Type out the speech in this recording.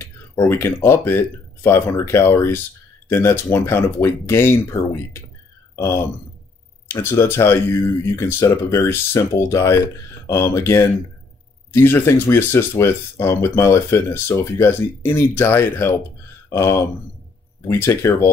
Or we can up it 500 calories, then that's 1 pound of weight gain per week. And so that's how you can set up a very simple diet. Again, these are things we assist with MyLife Fitness. So if you guys need any diet help, we take care of all.